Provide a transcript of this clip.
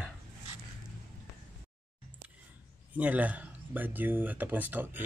Ini adalah baju ataupun stok.